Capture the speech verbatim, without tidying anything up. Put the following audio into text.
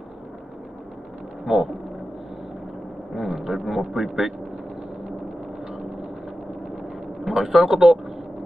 もう、うん、もうプリプリ。まあ、いっそのこと。